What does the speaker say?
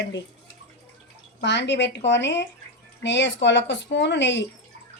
బాండి పెట్టుకొని నెయ్యి వేసుకోవాలి. ఒక స్పూను నెయ్యి.